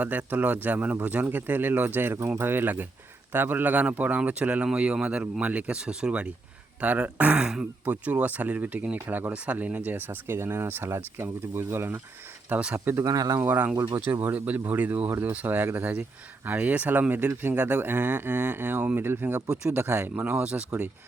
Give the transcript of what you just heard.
এত লজ্জা, মানে ভোজন খেতে এলে লজ্জা এরকমভাবে লাগে। তারপরে লাগানোর পর আমরা চলে এলাম ওই আমাদের মালিকের শ্বশুর বাড়ি। তার প্রচুর ও শালির বেটিকে নিয়ে খেলা করে, শালি না যে শ্বাসকে জানে না শালাজকে, আমি কিছু বুঝতে পারলাম না। তারপর সাপের দোকানে এলাম, ওর আঙ্গুল প্রচুর ভরে বলছি ভরিয়ে দেবো ভরে দেবো, সব এক দেখাইছে। আর এ শালা মিডিল ফিঙ্গার দেখো, হ্যাঁ হ্যাঁ হ্যাঁ, ও মিডিল ফিঙ্গার প্রচুর দেখায়, মানে হস হস করে।